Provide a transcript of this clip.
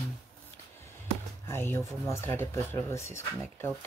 Aí eu vou mostrar depois pra vocês como é que tá o